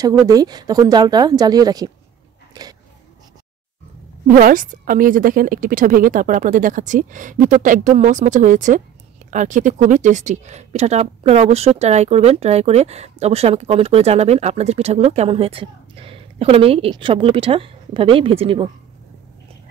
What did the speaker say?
পিঠাগুলো দেই তখন জালটা জ্বালিয়ে রাখি। ভিউয়ার্স, আমি এই যে দেখেন একটি পিঠা ভেঙে তারপর আপনাদের দেখাচ্ছি, ভিতরটা একদম মচমচে হয়েছে আর খেতে খুবই টেস্টি। পিঠাটা আপনারা অবশ্যই ট্রাই করবেন, ট্রাই করে অবশ্যই আমাকে কমেন্ট করে জানাবেন আপনাদের পিঠাগুলো কেমন হয়েছে। এখন আমি সবগুলো পিঠা এভাবেই ভেজে নিব।